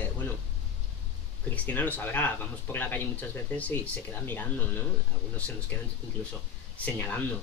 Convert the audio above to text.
Bueno, Cristina lo sabrá, vamos por la calle muchas veces y se quedan mirando, ¿no? Algunos se nos quedan incluso señalando.